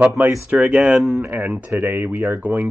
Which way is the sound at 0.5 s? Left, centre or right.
Centre.